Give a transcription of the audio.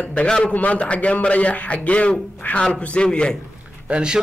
Dagaalku maanta xaggee maraya, xaggee xaalku see u yahay?